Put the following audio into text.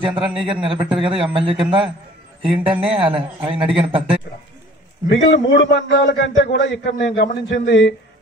చంద్రన్న గారు నిలబెట్టారు కదా ఎమ్మెల్యే కింద, ఏంటని ఆయన అడిగిన పెద్ద. మిగిలిన 3 మండలాల కంటే కూడా ఇక్కడ నేను గమనించింది.